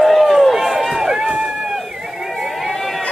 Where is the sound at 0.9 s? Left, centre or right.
Centre.